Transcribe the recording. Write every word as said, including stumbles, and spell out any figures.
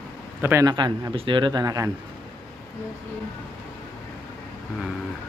Tapi enakan, habis diurut enakan. Iya sih. Hmm.